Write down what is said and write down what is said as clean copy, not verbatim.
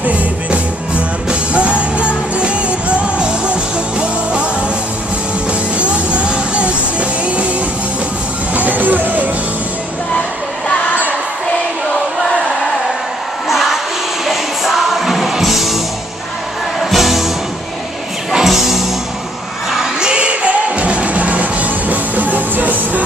Baby, like I did always before. You know this anyway. Without a single word, not even sorry. I'm leaving. Just.